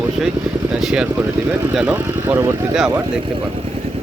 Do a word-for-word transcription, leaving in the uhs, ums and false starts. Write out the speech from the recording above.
অবশ্যই শেয়ার করে দিবেন, যেন পরবর্তীতে আবার দেখতে পান।